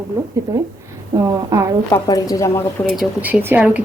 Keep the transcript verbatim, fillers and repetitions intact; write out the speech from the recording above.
ওগুলো ভেতরে। আর ওর পাপার এই যে জামা কাপড় এই যে গুছিয়েছি, আরও।